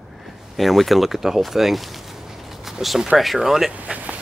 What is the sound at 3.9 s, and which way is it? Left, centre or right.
Speech, right.